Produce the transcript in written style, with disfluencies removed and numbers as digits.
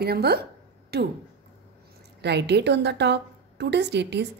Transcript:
Number 2. Write date on the top. Today's date is